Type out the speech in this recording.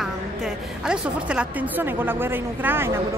Adesso forse l'attenzione con la guerra in Ucraina, quello